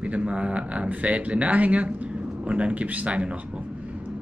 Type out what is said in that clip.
Mit einem Fädle nachhängen und dann gibst du deine Nachbarn.